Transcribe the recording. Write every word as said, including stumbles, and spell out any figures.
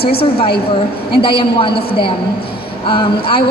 Survivor, and I am one of them. Um, I